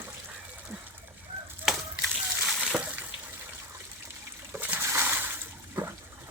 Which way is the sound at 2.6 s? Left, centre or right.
Centre.